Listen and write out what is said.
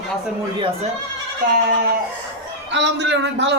আছে, মুরগি আছে। তা আলহামদুলিল্লাহ অনেক ভালো।